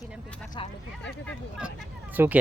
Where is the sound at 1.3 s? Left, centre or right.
Centre.